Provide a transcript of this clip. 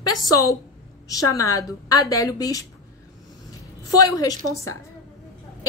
PSOL, chamado Adélio Bispo, foi o responsável.